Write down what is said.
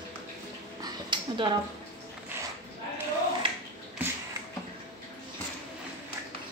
उधर आओ।